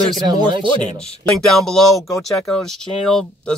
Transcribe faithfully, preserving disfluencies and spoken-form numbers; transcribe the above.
There's more footage. Link down below. Go check out his channel. Does